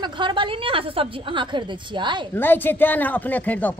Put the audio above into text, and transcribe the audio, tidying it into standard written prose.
घरवाली नहि अहाँ से सब्जी अहाँ खरीदै छियै? नहि छै तें ने अपने खरीदऽ।